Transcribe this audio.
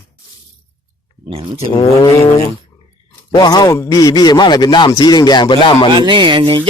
เนี่ยมันจะ โอ้ พอเฮาบี้บี้มาแล้วเป็นน้ำสีแดงๆ เป็นน้ำมัน อันนี้